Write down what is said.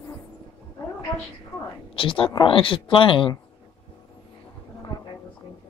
I don't know why she's crying. She's not crying, she's playing. I don't know if I was going to.